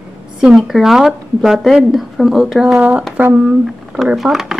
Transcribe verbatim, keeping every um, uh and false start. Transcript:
Scenic Route Blotted from Ultra, from ColourPop.